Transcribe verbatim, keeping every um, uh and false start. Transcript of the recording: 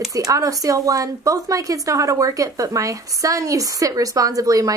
It's the AutoSeal one. Both my kids know how to work it, but my son uses it responsibly. My